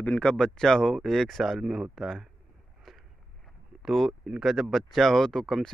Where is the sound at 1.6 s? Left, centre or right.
Centre.